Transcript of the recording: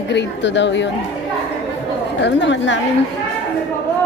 Grade 2 daw yun. Alam naman namin.